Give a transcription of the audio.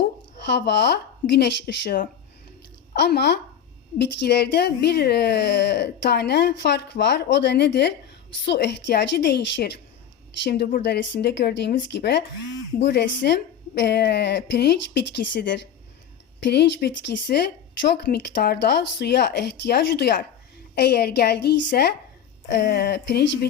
Hava, güneş ışığı. Ama bitkilerde bir tane fark var. O da nedir? Su ihtiyacı değişir. Şimdi burada resimde gördüğümüz gibi bu resim pirinç bitkisidir. Pirinç bitkisi çok miktarda suya ihtiyaç duyar. Eğer geldiyse pirinç.